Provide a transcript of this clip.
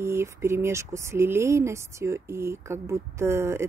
И вперемешку с лилейностью, и как будто